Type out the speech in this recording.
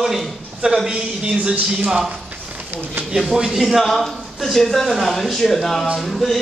问你，这个 V 一定是7吗？不一定，也不一定啊。这前三个哪能选啊？你这些。